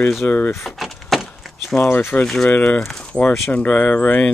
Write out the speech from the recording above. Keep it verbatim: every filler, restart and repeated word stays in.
Freezer, ref small refrigerator, washer and dryer, range.